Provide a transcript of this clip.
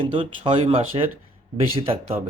কিন্তু 6 মাসের বেশি থাকতে হবে।